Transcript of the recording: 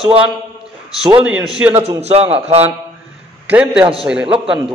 Chuan sual ni inhriatna chungchangah khan tlemte han sawi leh lawk kan duh.